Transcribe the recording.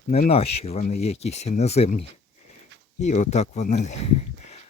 Не наші, вони якісь іноземні. І отак вони.